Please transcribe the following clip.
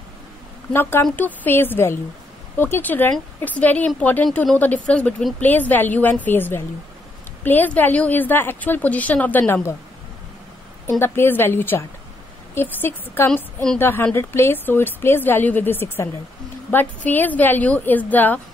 Now come to face value. Okay children, it's very important to know the difference between place value and face value. Place value is the actual position of the number in the place value chart. If 6 comes in the 100 place, so its place value will be 600. But face value is the